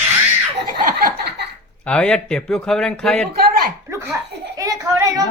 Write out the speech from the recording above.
હવે યાર, ટેપ્યું ખવડાવીને ખાય યાર. ખવડાય. પેલું એને ખવડાવી.